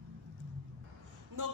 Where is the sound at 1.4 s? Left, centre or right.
Right.